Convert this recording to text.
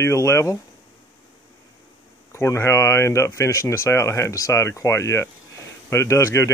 The level, according to how I end up finishing this out, I hadn't decided quite yet, but it does go